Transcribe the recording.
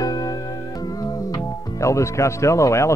Elvis Costello, Alice.